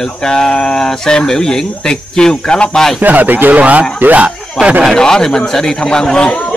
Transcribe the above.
Được xem biểu diễn tuyệt chiêu cá lóc bay. Tuyệt chiêu luôn hả? Vậy à? Và ngoài đó thì mình sẽ đi tham quan vườn.